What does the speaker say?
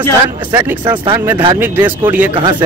शैक्षणिक संस्थान में धार्मिक ड्रेस कोड ये कहाँ से?